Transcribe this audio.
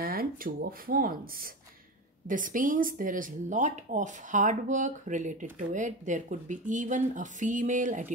And Two of Wands. This means there is a lot of hard work related to it. There could be even a female at